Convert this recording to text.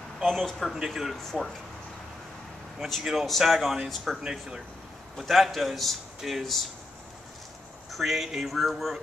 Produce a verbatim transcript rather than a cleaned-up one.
Almost perpendicular to the fork. Once you get a little sag on it, it's perpendicular. What that does is create a rear,